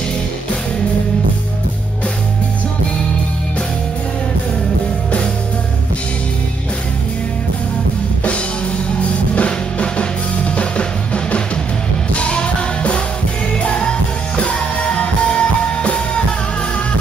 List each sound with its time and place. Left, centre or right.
9.0 s drum kit: left
12.2 s music: left